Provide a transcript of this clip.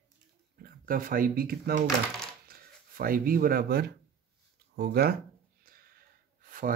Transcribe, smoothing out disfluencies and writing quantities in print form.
आपका 5b कितना होगा, 5b बराबर होगा।